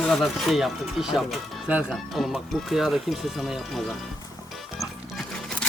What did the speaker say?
Bu kadar şey yaptık, iş yaptık. Serkan, oğlum bak bu kıyağı da kimse sana yapmaz ha.